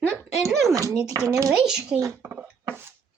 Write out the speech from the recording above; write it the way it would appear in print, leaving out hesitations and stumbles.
Ну, нормальний такий невеличкий.